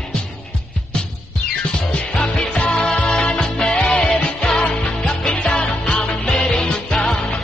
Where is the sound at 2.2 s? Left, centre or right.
Left.